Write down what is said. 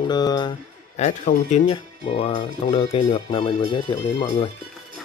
Đơ S09 nhé, bộ tông đơ cây lược mà mình vừa giới thiệu đến mọi người.